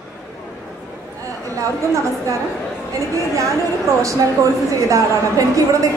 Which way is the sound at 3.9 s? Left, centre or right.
Right.